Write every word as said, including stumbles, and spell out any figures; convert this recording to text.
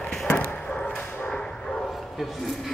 Yes.